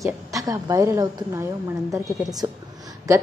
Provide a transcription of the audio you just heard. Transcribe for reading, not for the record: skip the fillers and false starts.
ఎంతగా వైరల్ అవుతున్నాయో మనందరికీ తెలుసు. గత